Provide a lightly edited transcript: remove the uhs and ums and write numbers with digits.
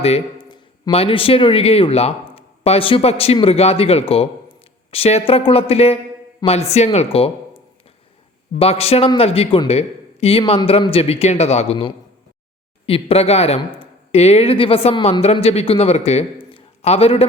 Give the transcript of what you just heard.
മനുഷ്യരൊഴികെയുള്ള പശുപക്ഷി മൃഗാദികൾക്കോ ക്ഷേത്രക്കുളത്തിലെ മത്സ്യങ്ങൾക്കോ ഭക്ഷണം നൽകിക്കൊണ്ട് ഈ മന്ത്രം ജപിക്കേണ്ടതാകുന്നു. ഇപ്രകാരം 7 ദിവസം മന്ത്രം ജപിക്കുന്നവർക്ക് അവരുടെ